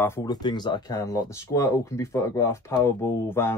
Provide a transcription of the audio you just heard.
All the things that I can, like the Squirtle can be photographed, Powerball, Van.